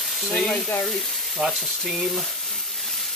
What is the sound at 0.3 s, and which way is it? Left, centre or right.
Speech, centre.